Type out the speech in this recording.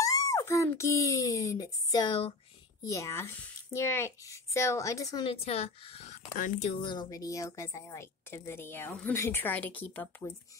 Pumpkin! So, yeah. You're right. So, I just wanted to do a little video because I like to video and I try to keep up with